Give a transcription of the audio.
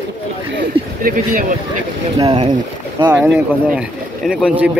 Ini kuncinya, Bos. Nah, ini. Nah, ini kuncinya. Ini kunci.